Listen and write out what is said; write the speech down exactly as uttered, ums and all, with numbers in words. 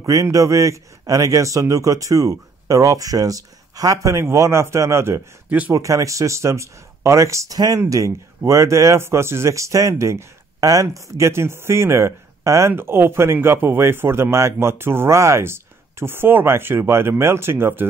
Grindavik, and again Sundhnúka two eruptions happening one after another. These volcanic systems are extending where the earth crust is extending and getting thinner and opening up a way for the magma to rise, to form actually by the melting of the